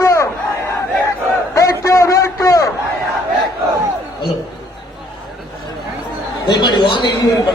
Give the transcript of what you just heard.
ಬೇಕೇ ಬೇಕು. ಹಲೋ, ದಯಮಾಡಿ ವಾಹನ.